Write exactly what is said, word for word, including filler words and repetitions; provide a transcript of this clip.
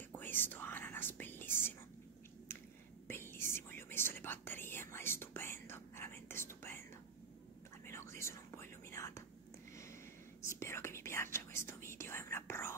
Questo ananas bellissimo, bellissimo, gli ho messo le batterie, ma è stupendo, veramente stupendo. Almeno così sono un po' illuminata. Spero che vi piaccia questo video, è una prova.